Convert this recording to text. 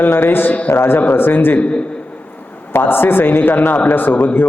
नरेश राजा प्रसेनजित 500 सैनिकांना आपल्या सोबत घेऊन.